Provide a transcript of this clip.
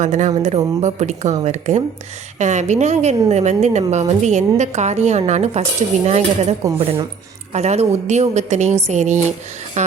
அதெல்லாம் வந்து ரொம்ப பிடிக்கும் அவருக்கு. விநாயகர் வந்து நம்ம வந்து எந்த காரியம் ஆனாலும் ஃபஸ்ட்டு விநாயகரை தான் கும்பிடணும். அதாவது உத்தியோகத்துலேயும் சரி.